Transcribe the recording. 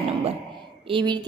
Number. એવી રીતે.